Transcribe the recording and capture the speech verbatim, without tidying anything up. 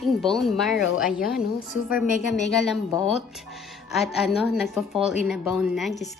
Bone marrow, ayan, oh, super mega mega lambot. At ano, nagpo-fall in a bone na. Just